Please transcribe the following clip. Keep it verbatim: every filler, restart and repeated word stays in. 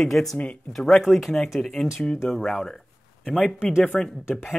It gets me directly connected into the router. It might be different depending.